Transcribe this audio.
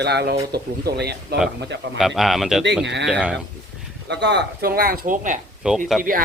วลาเราตกหลุมตกอะไรเงี้ยล้อหลังมันจะประมาณ ครับมันจะ เด้ง มันจะ ครับแล้วก็ช่วงล่างโช้คเนี่ย โช้คครับ TBR.